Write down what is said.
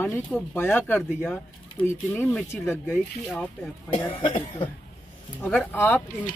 को बयां कर दिया तो इतनी मिर्ची लग गई कि आप एफआईआर कर देते हैं। अगर आप इन।